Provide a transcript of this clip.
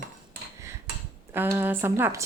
สำหรับ